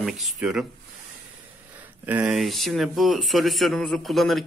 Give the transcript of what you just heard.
İstiyorum. Şimdi bu solüsyonumuzu kullanırken